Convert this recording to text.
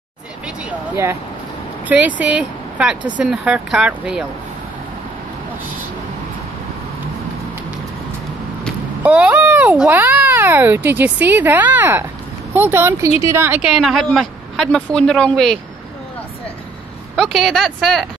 Is it a video? Yeah. Tracy practicing her cartwheel. Oh, shit. Oh, wow! Did you see that? Hold on, can you do that again? I had my phone the wrong way. No, that's it. Okay, that's it.